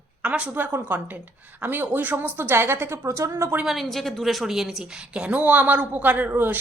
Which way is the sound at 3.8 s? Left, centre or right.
Centre.